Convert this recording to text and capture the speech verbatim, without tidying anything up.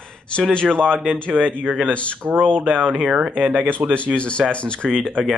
As soon as you're logged into it, you're gonna scroll down here, and I guess we'll just use Assassin's Creed again.